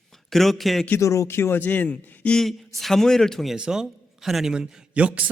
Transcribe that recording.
그렇게 기도로 키워진 이 사무엘을 통해서 하나님은 역사